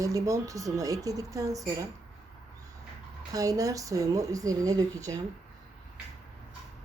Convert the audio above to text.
Limon tuzumu ekledikten sonra kaynar suyumu üzerine dökeceğim.